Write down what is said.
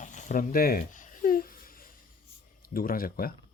그런데 누구랑 잘 거야?